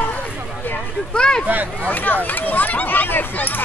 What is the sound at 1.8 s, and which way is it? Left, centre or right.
Speech, left.